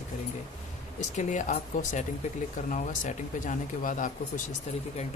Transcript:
करेंगे। इसके लिए आपको सेटिंग पे क्लिक करना होगा। सेटिंग पे जाने के बाद आपको कुछ इस तरीके का।